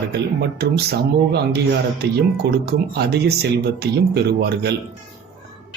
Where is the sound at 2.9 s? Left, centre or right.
Right.